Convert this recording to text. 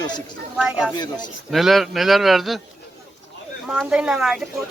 Kolay gelsin demek istiyorum. Neler neler verdi? Mandalina verdi.